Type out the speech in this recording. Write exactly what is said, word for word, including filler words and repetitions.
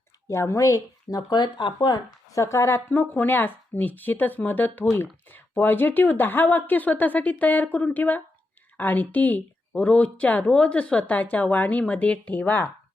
यामुळे नकळत आपण सकारात्मक होण्यास निश्चितच मदत होईल. पॉझिटिव्ह दहा वाक्य स्वतःसाठी तयार करून ठेवा आणि ती रोजच्या रोज स्वतःच्या वाणीमध्ये ठेवा.